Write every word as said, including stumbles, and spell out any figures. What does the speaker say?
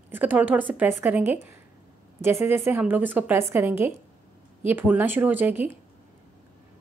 इसको थोड़ा थोड़ा से प्रेस करेंगे। जैसे जैसे हम लोग इसको प्रेस करेंगे ये फूलना शुरू हो जाएगी।